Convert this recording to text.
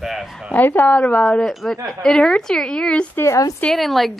Fast, huh? I thought about it, but it hurts your ears. I'm standing like